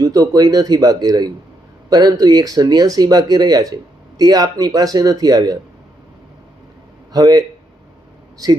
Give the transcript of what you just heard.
તો કોઈ નથી બાકી રહ્યું, પરંતુ એક સંન્યાસી બાકી રહ્યા છે, તે આપની પાસે નથી આવ્યા. હવે.